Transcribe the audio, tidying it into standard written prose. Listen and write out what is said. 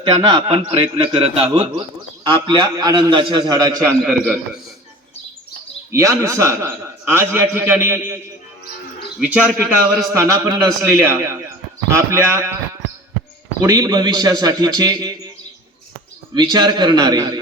त्यांना आपण प्रयत्न करत आहोत आपल्या आनंदाच्या झाडाच्या अंतर्गत. यानुसार आज या ठिकाणी विचारपीठावर स्थानापन्न असलेल्या आपल्या पुढील भविष्यासाठीचे विचार करणारे.